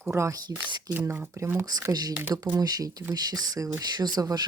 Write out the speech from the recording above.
Курахівський напрямок. Скажіть, допоможіть, вищі сили, що заважає?